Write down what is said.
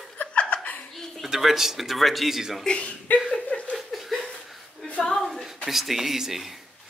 With the red Yeezys on. We found it. Mr. Yeezy.